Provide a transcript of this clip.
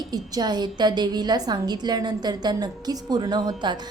इच्छा आहेत त्या देवीला सांगितल्यानंतर त्या नक्कीच पूर्ण होतात.